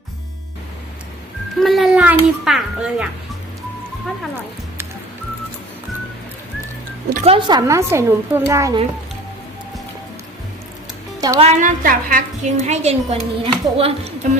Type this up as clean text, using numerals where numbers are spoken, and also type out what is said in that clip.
มันละลายในปากเลยอ่ะ โคตรอร่อย ก็สามารถใส่นมเพิ่มได้นะ แต่ว่าน่าจะพักทิ้งให้เย็นกว่านี้นะ เพราะว่า